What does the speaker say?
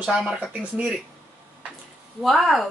Usaha marketing sendiri. Wow.